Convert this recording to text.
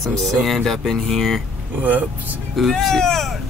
Some sand up in here. Whoops. Oops.